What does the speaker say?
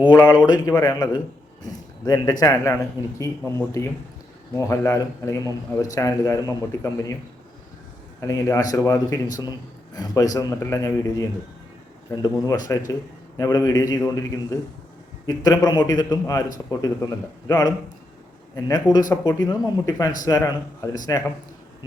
ഊളകളോട് എനിക്ക് പറയാനുള്ളത്, ഇത് എന്റെ ചാനലാണ്. എനിക്ക് മമ്മൂട്ടിയും മോഹൻലാലും അല്ലെങ്കിൽ അവർ ചാനലുകാരും മമ്മൂട്ടി കമ്പനിയും അല്ലെങ്കിൽ ആശീർവാദ് ഫിലിംസൊന്നും പൈസ തന്നിട്ടല്ല ഞാൻ വീഡിയോ ചെയ്യുന്നത്. 2-3 വർഷമായിട്ട് ഞാൻ ഇവിടെ വീഡിയോ ചെയ്തുകൊണ്ടിരിക്കുന്നത്. ഇത്രയും പ്രൊമോട്ട് ചെയ്തിട്ടും ആരും സപ്പോർട്ട് ചെയ്തിട്ടൊന്നുമില്ല. ഒരാളും എന്നെ കൂടുതൽ സപ്പോർട്ട് ചെയ്യുന്നത് മമ്മൂട്ടി ഫാൻസുകാരാണ്. അതിന് സ്നേഹം.